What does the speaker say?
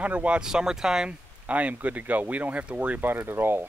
100 watts summertime, I am good to go. We don't have to worry about it at all.